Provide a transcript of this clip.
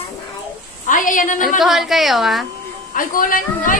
Ay, ayan na naman. Alcohol kayo, ah. Alcoholan. Ay,